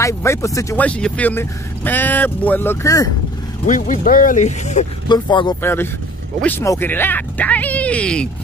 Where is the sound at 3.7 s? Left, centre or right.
Left.